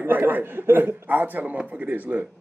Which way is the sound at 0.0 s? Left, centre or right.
Right.